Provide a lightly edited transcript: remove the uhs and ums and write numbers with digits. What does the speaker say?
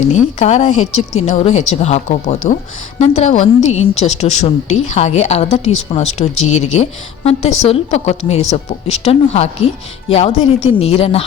ಖಾರ ಹೆಚ್ಚಿಗೆ ತಿನ್ನೋರು ಹೆಚ್ಚಿಗೆ ಹಾಕೋಬೋದು. ನಂತರ 1 ಇಂಚಷ್ಟು ಶುಂಠಿ, ಹಾಗೆ ಅರ್ಧ ಟೀ ಸ್ಪೂನಷ್ಟು ಜೀರಿಗೆ ಮತ್ತು ಸ್ವಲ್ಪ ಕೊತ್ತಂಬರಿ ಸೊಪ್ಪು ಇಷ್ಟನ್ನು ಹಾಕಿ ಯಾವುದೇ ರೀತಿ ನೀರನ್ನು.